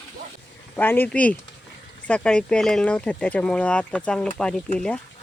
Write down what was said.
पाणी पी. सकाळी प्यायलेलं नव्हतं, त्याच्यामुळं आता चांगलं पाणी पिल्या.